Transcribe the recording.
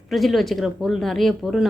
ஃப்ரிட்ஜில் வச்சுக்கிற பொருள் நிறைய பொருள்.